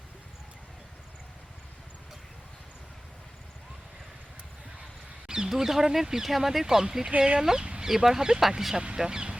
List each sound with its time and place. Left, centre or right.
5.3 s speech: centre
7.6 s chicken: right
7.9 s speech: centre
9.0 s a sound: centre